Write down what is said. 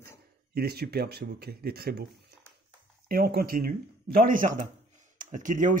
Il est superbe ce bouquet, il est très beau. Et on continue dans les jardins. Parce qu'il y a